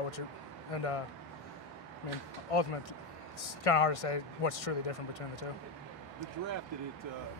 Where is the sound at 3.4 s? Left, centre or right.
Left.